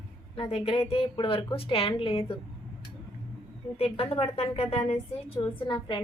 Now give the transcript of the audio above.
నా దగ్గర అయితే ఇప్పుడు వరకు స్టాండ్ లేదు. ఇంత ఇబ్బంది పడతాను కదా అనేసి చూసి నా ఫ్రెండ్.